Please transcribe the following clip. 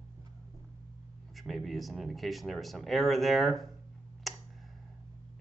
which maybe is an indication there was some error there.